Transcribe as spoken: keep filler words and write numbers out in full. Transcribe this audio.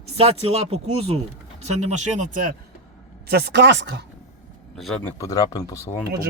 Вся ціла по кузову. Це не машина, це, це сказка. Жодних подряпин по салону. Отже,